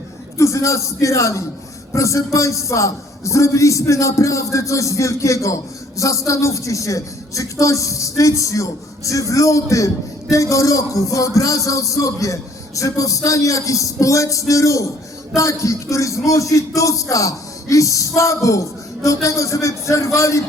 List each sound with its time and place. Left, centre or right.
0.3 s speech: left